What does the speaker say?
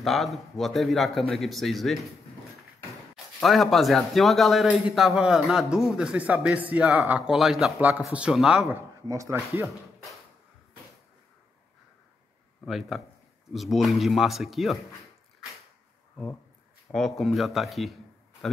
Vou até virar a câmera aqui pra vocês verem. Olha, rapaziada, tem uma galera aí que tava na dúvida, sem saber se a colagem da placa funcionava. Vou mostrar aqui, ó. Aí tá os bolinhos de massa aqui, ó. Ó, ó como já tá aqui.